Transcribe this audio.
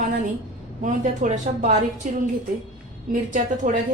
मानाने, म्हणून त्या थोड्याशा बारीक चिरून घेते. मिरच्या तर थोड्या.